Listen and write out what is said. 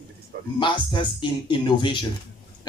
Masters in Innovation.